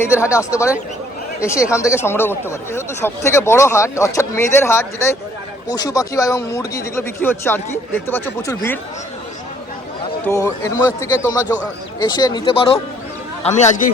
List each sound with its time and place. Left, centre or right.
0.1 s speech: centre
10.2 s a man's voice: centre